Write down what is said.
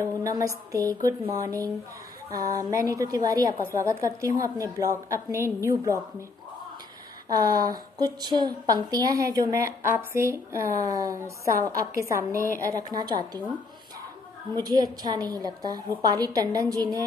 नमस्ते, good morning. मैं नीतू तिवारी आपका स्वागत करती हूँ अपने न्यू ब्लॉग में। कुछ पंक्तियाँ हैं जो मैं आपके सामने रखना चाहती हूँ। मुझे अच्छा नहीं लगता, रूपाली टंडन जी ने।